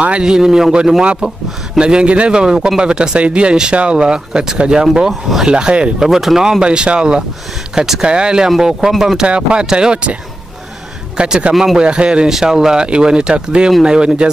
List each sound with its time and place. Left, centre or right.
0.2 s speech: centre
1.2 s speech: right
2.4 s speech: centre
6.0 s speech: centre
6.6 s speech: right
8.5 s speech: centre
9.3 s speech: right
11.1 s speech: centre
11.8 s speech: right
12.3 s speech: centre